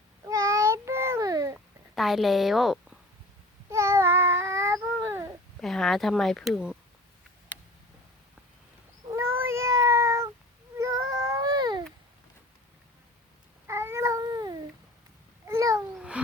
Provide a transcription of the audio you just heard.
ไงพึ่ง ตายแล้ว จะหาพึ่ง ไปหาทำไมผึ้ง หนูอยากลุง ลุง ลุง